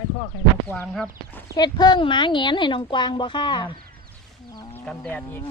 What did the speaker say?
คอกให้น้องกวางครับ เฮ็ดเพิ่งหมาแงนให้น้องกวางบ่ค่ะ กันแดดอีก